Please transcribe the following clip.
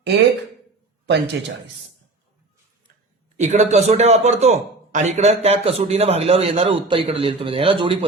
1 45. इकडं कसोट्या वापरतो आणि इकडं त्या कसोटीनं भागल्यावर येणारं उत्तर इकडे लिहितो. तुम्ही याला जोडी.